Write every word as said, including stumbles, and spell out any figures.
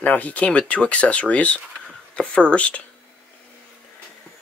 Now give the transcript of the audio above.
Now, he came with two accessories. The first